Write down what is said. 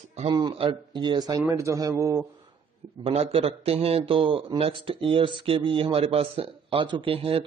हम ये असाइनमेंट जो है वो बनाकर रखते हैं, तो नेक्स्ट ईयर्स के भी हमारे पास आ चुके हैं।